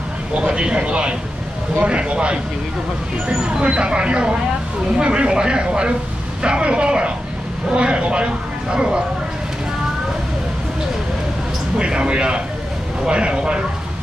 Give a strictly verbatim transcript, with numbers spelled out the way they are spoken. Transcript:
五百几五百，五百五百，买十百了，买买五百遐五百了，十买五百了，五百遐五百了，十买五百，买十买啦，五百遐五百了。